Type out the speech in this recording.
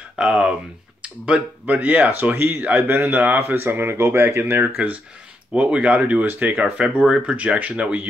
But yeah, so I've been in the office. I'm going to go back in there because what we got to do is take our February projection that we